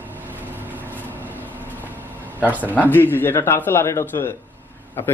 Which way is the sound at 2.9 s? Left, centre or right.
Left.